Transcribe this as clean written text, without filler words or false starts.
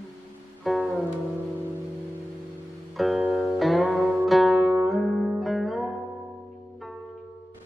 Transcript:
(no speech)